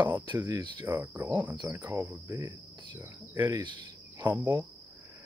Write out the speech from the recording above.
To these Gullwings on Colva Beach. Eddie's humble.